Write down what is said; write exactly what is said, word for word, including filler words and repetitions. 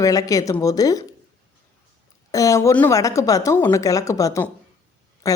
விளக்கேற்றும் போது ஒன்று வடக்கு பார்த்தும் ஒன்று கிழக்கு பார்த்தும்.